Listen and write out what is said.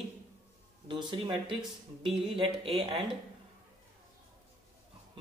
दूसरी matrix B Lee, let A and।